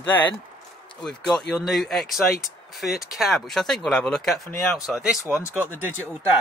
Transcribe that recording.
Then we've got your new X8 Fiat cab, which I think we'll have a look at from the outside. This one's got the digital dash.